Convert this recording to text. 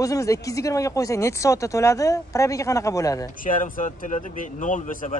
O'zimizda 220 ga qo'ysak necha soatda to'ladi? Пробег i qanaqa bo'ladi? 3,5 soat to'ladi, 0 bo'lsa.